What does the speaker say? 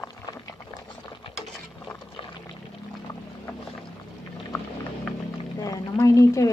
แต่หน่อไม้นี่เจ้า